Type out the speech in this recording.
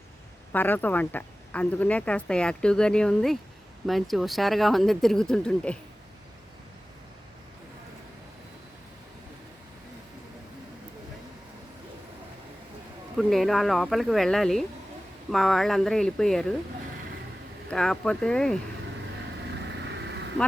పర్వతం అంట. అందుకనే కాస్త యాక్టివ్గానే ఉంది, మంచి హుషారుగా ఉంది తిరుగుతుంటుంటే. ఇప్పుడు నేను ఆ లోపలికి వెళ్ళాలి. మా వాళ్ళందరూ వెళ్ళిపోయారు. కాకపోతే.